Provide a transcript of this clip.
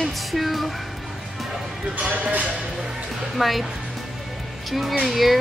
Into my junior year.